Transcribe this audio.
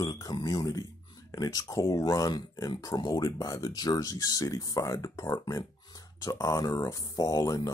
The community, and it's co-run and promoted by the Jersey City Fire Department to honor a fallen.